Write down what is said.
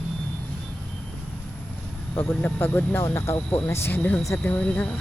Pagod na pagod na, oh, nakaupo na siya doon sa dulo.